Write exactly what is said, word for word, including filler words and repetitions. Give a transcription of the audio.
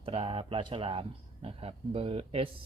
ตราปลาฉลามนะครับเบอร์ S.